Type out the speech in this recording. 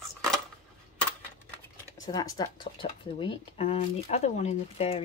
So that's that topped up for the week. And the other one in the